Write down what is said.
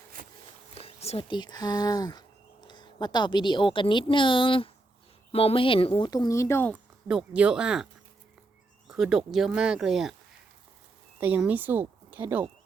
สวัสดีค่ะ มาต่อวิดีโอกันนิดนึง มองไม่เห็นอู้ตรงนี้ดก ดกเยอะอะ่ะ คือดกเยอะมากเลยอะ่ะ แต่ยังไม่สุก แค่ดก